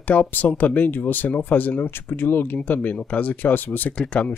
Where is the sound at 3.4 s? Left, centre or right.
Left.